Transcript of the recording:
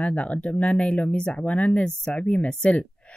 እናቐደምና ናይ ሎሚ ዛዕባና ነዚ ዝስዕብ ይመስል።